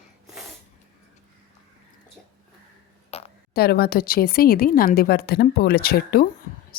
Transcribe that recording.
తర్వాత వచ్చేసి ఇది నందివర్ధనం పూల చెట్టు.